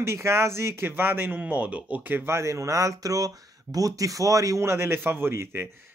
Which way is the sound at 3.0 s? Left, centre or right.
Right.